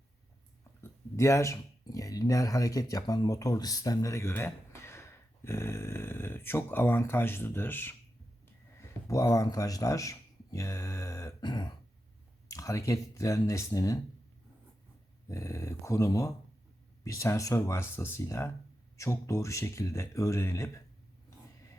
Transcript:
Diğer lineer hareket yapan motorlu sistemlere göre çok avantajlıdır. Bu avantajlar hareket ettiren nesnenin konumu bir sensör vasıtasıyla çok doğru şekilde öğrenilip.